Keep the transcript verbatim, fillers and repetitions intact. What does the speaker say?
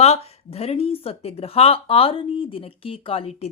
ಧರಣಿ ಸತ್ಯಾಗ್ರಹ ಆರನೇ ದಿನಕ್ಕೆ ಕಾಲಿಟ್ಟಿದೆ.